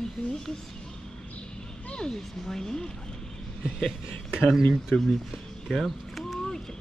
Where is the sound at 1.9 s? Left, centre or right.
Centre.